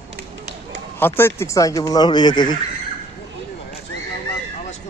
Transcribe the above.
Hata ettik sanki bunları buraya getirdik.